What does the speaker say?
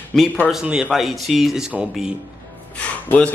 Me personally, if I eat cheese, it's gonna be, well, it's